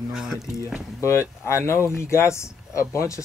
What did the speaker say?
No idea. But I know he got a bunch of